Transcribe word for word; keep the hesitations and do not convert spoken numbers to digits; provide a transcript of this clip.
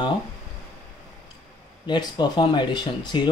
Now let's perform addition. zero.